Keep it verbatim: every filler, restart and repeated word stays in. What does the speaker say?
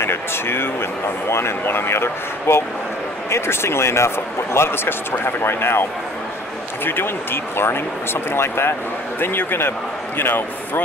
Of two and on one and one on the other. Well, interestingly enough, a lot of discussions we're having right now, if you're doing deep learning or something like that, then you're gonna, you know, throw